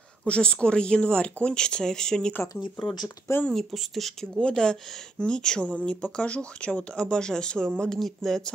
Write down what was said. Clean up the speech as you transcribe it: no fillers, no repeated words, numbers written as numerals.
Уже скоро январь кончится, я все никак ни Project Pan, ни пустышки года, ничего вам не покажу. Хотя вот обожаю свое магнитное.